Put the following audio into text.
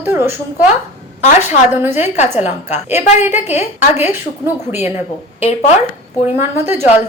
রসুন কোয়া আর স্বাদ অনুযায়ী কাঁচা লঙ্কা। এবার এটাকে আগে শুকনো ঘুরিয়ে নেব। এরপর পরিমাণ মতো জল।